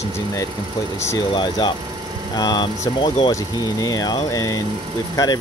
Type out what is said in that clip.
In there to completely seal those up. So my guys are here now, and we've cut